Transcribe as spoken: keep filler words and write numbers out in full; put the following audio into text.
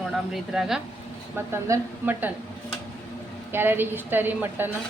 ನೋಡಮ್ರಿ ಇದ್ರಾಗ. ಮತ್ತಂದ್ರೆ ಮಟನ್, ಯಾರ್ಯಾರಿಗೆ ಇಷ್ಟ ರೀ ಮಟನ್?